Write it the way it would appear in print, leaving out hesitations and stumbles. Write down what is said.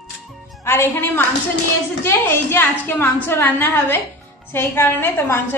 আর এখানে মাংস নিয়ে এসেছে, এই যে আজকে মাংস রান্না হবে সেই কারণে তো মাংস।